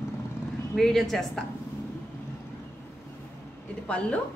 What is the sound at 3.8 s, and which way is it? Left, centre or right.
Speech, centre.